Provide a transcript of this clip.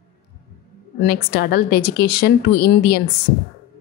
Next, adult education to Indians.